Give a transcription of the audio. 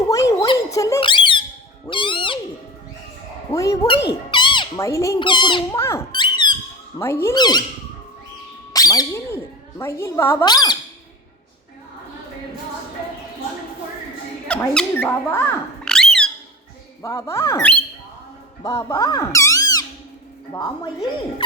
Y Y சொல்லு. Y Y Y Y. மயிலையும் கூப்பிடுவோமா? மயில் மயில் மயில் வாவா, மயில் வாவா வாவா வாவா வா மயில்.